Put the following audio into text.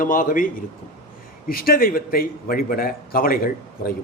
இருக்கும். இஷ்ட தெய்வத்தை வழிபட கவலைகள் குறையும்.